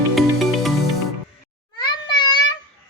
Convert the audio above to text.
Mama.